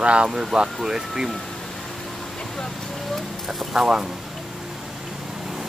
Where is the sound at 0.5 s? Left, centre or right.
Centre.